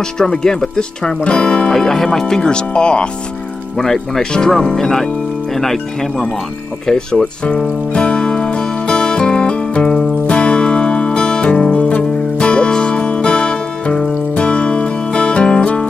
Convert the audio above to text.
Strum again, but this time when I have my fingers off when I strum and I hammer them on. Okay, so it's whoops.